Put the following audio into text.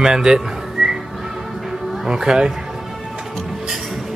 Recommend it. Okay.